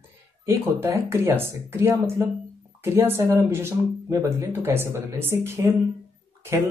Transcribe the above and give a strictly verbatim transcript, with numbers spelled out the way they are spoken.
एक होता है क्रिया से। क्रिया मतलब क्रिया से अगर हम विशेषण में बदले तो कैसे बदले, जैसे खेल खेल।